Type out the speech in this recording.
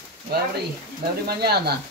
Voy a abrir mañana.